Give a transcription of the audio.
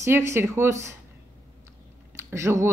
Всех сельхозживотных.